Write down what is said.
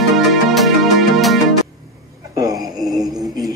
أعوذ.